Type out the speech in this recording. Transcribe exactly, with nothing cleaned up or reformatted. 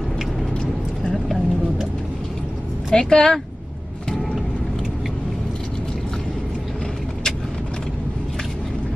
Sarap ang luto. Teka!